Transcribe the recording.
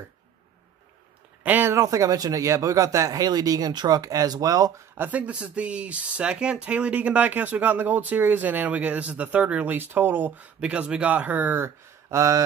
And I don't think I mentioned it yet, but we got that Hailie Deegan truck as well. I think this is the second Hailie Deegan diecast we got in the Gold Series, and then we get this is the third release total because we got her.